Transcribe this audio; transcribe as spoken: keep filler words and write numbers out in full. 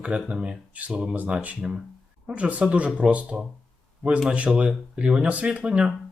Конкретними числовими значеннями. Отже, все дуже просто. Визначили рівень освітлення.